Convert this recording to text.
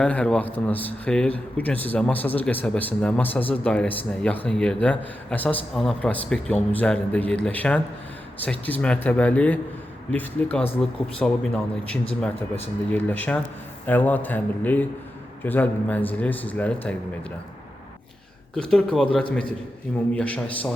Hər vaxtınız xeyir. Bu gün sizə Masazır qəsəbəsində, Masazır dairəsinə yaxın yerdə əsas ana prospekt yolunun üzərində yerləşən 8 mərtəbəli liftli, qazlı, kupçalı binanın ikinci mərtəbəsində yerləşən əla təmirli gözəl bir mənzili sizlərə təqdim edirəm. 44 kvadrat metr ümumi yaşayış sahəsi.